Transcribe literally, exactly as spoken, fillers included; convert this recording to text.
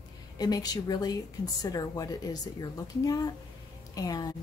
It makes you really consider what it is that you're looking at and